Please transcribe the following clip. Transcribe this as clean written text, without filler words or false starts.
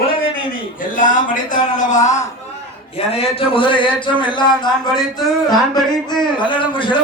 உலக நீதி எல்லாம் படைத்தான் அல்லவா? என ஏற்றம் முதல ஏற்றம் எல்லாம் தான் படைத்து. தான் படித்து. பல்லடம்.